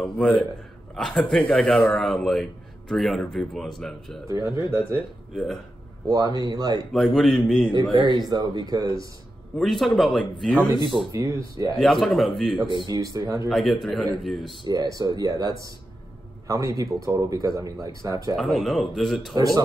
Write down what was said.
But I think I got around like 300 people on Snapchat. 300? That's it? Yeah. Well, I mean, like, what do you mean? It varies though, because. Were you talking about like views? How many people views? Yeah. Yeah, I'm talking about views. Okay, views 300. I get 300 views. Yeah, so yeah, that's how many people total, because I mean, like Snapchat. I don't know. Does it total?